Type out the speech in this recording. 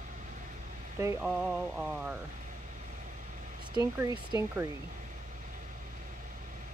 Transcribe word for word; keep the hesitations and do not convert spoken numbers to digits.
They all are. Stinkery, stinkery.